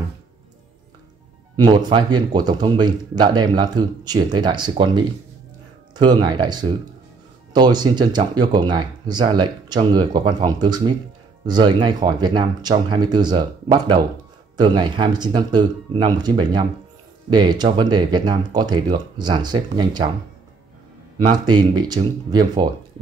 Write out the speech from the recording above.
Một phái viên của Tổng thống Minh đã đem lá thư chuyển tới Đại sứ quán Mỹ. Thưa Ngài Đại sứ, tôi xin trân trọng yêu cầu Ngài ra lệnh cho người của văn phòng tướng Smith rời ngay khỏi Việt Nam trong 24 giờ bắt đầu từ ngày 29 tháng 4 năm 1975 để cho vấn đề Việt Nam có thể được dàn xếp nhanh chóng. Martin bị chứng viêm phổi.